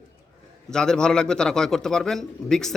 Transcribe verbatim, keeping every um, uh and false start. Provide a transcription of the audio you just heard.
যাদের ভালো লাগবে তারা ক্রয় করতে পারবেন। বিগ।